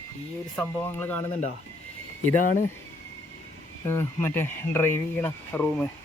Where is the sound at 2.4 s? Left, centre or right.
Left.